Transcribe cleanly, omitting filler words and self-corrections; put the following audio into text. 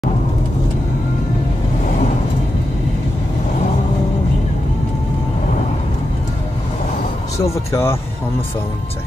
Silver car on the phone.